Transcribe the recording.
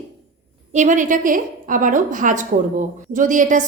এবার এটাকে আবারও ভাঁজ করব। যদি এটা